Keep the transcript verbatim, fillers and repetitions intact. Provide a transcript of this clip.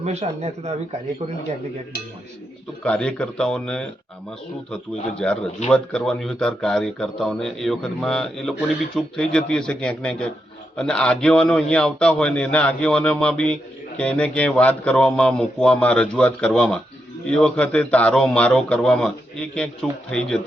હંમેશા અન્યાય થતા આવી કાર્યકરોની ક્યાંક ને ક્યાંક બૂમ હોય છે. તો કાર્યકર્તાઓને આમાં શું થતું હોય કે જ્યારે રજૂઆત કરવાની હોય ત્યારે કાર્યકર્તાઓને એ વખતમાં એ લોકોની બી ચૂક થઈ જતી હશે ક્યાંક ને ક્યાંક, અને આગેવાનો અહીંયા આવતા હોય ને એના આગેવાનોમાં બી ક્યાંય ને ક્યાંય વાત કરવામાં, મૂકવામાં, રજૂઆત કરવામાં એ વખતે તારો મારો કરવામાં એ ક્યાંક ચૂક થઈ જતી.